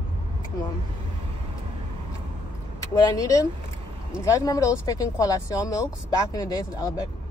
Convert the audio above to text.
Come on. What I needed, you guys remember those freaking Colacion milks back in the days in